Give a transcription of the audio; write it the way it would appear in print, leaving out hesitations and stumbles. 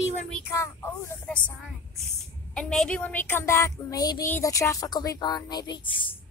When we come, oh, look at the sign. And maybe when we come back, maybe the traffic will be gone, maybe.